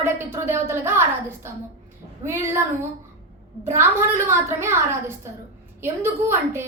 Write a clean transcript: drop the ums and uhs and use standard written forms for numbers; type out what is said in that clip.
పితృదేవతలుగా ఆరాధిస్తాము. వీళ్లను బ్రాహ్మణులు మాత్రమే ఆరాధిస్తారు. ఎందుకు అంటే